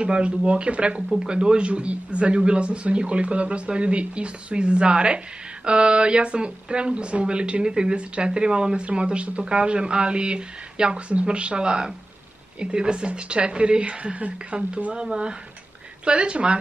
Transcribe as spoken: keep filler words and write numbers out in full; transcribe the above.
Baš duboke, preko pupka dođu i zaljubila sam se u njih koliko dobro stoje, ljudi, isto su iz Zare. Uh, ja sam, trenutno sam u veličini trideset četiri, malo me sramota što to kažem, ali jako sam smršala i trideset četiri, come to mama. Sledeća.